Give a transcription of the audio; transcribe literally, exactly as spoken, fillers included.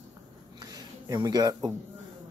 And we got a